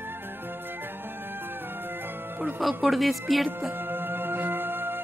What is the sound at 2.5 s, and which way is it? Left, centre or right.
Speech, centre.